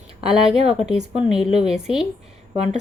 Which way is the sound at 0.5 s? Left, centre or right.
Right.